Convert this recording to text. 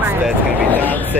That's going to be dancing.